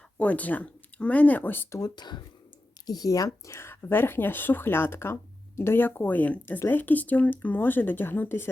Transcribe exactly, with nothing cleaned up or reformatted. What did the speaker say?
Отже, у мене ось тут є верхня шухлядка, до якої з легкістю може дотягнутися.